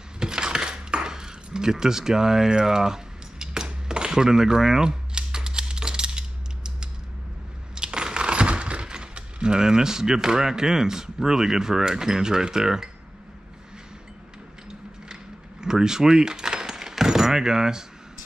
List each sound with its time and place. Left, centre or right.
0.2 s cutlery: centre
7.7 s speech: centre
15.6 s keys jangling: centre